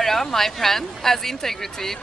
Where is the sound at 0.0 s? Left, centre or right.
Centre.